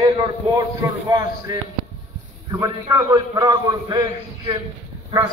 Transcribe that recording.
Porților voastre și vă ridicați voi praguri veșnice, ca